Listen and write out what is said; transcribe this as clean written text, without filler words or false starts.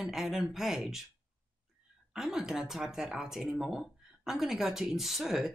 An add-on page. I'm not going to type that out anymore. I'm going to go to Insert.